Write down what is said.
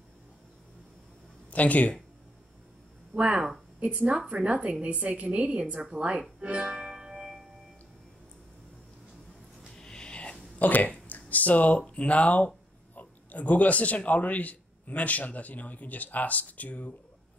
Thank you. Wow, it's not for nothing they say Canadians are polite. Okay, so now Google Assistant already mentioned that you can just ask to